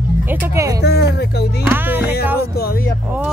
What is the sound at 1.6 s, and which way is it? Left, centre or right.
Speech, centre.